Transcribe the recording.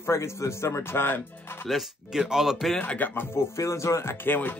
Fragrance for the summertime. Let's get all up in it. I got my full feelings on it. I can't wait to